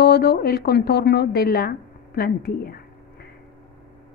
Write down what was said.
Todo el contorno de la plantilla.